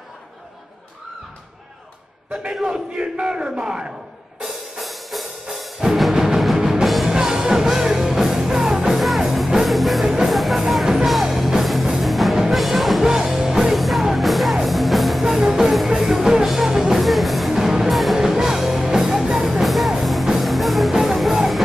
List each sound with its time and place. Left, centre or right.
2.5 s a man's voice: centre
4.4 s music: centre